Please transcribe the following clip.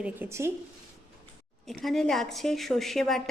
রেখেছি। এখানে লাগছে সর্ষে বাটা।